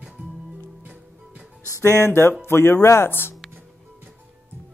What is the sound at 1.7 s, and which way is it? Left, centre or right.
Speech, left.